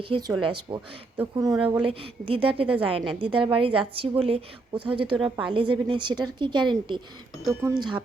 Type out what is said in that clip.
দেখে চলে আসবো। তখন ওরা বলে দিদা টিদা যায় না, দিদার বাড়ি যাচ্ছি বলে কোথাও যে তোরা পালিয়ে যাবি না সেটার কি গ্যারেন্টি? তখন।